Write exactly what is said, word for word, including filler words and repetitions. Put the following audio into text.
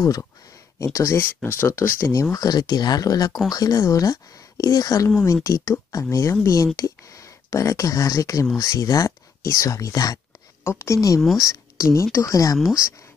Duro. Entonces nosotros tenemos que retirarlo de la congeladora y dejarlo un momentito al medio ambiente para que agarre cremosidad y suavidad. Obtenemos quinientos gramos.